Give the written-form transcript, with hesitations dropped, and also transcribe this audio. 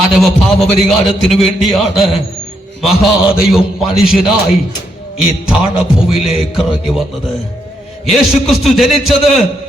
മാനവ പാപപരിഹാരത്തിനു വേണ്ടിയാണ് മഹാദൈവം മനുഷ്യനായി ഈ താണഭൂമിയിലേക്ക് ഇറങ്ങി വന്നത്. യേശുക്രിസ്തു ജനിച്ചത്.